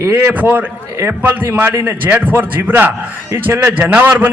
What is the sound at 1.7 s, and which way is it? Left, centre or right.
Speech, right.